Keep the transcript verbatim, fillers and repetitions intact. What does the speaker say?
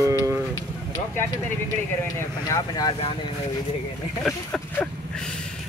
रोक चाचे तेरी बिगड़ी करवेने पंजाह पंजाह रुपए आने में दे गए।